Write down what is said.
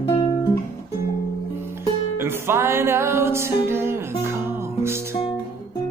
And find out to their cost.